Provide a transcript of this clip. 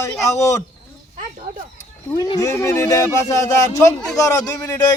Out. 2 মিনিটে 5000। শক্তি করো, 2 minute হয়ে।